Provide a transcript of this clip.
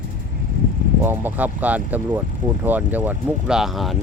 กองบังคับการตำรวจภูธรจังหวัดมุกดาหาร